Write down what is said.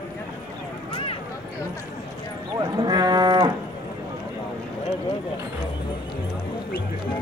(no speech)